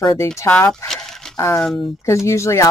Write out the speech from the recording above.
For the top, because usually